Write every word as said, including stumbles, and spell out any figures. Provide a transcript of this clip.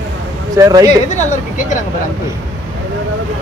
சரி ரைட். எது நல்லா இருக்கு கேக்குறாங்க பாரு அங்கிள்.